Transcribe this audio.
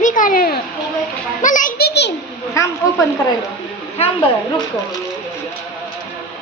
मला एक दे की. थांब, ओपन करायला थांब, रुक.